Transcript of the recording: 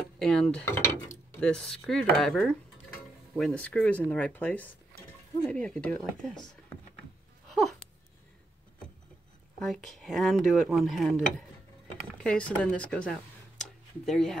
And this screwdriver, when the screw is in the right place, well, maybe I could do it like this. Huh. I can do it one-handed. Okay, so then this goes out. There you have it.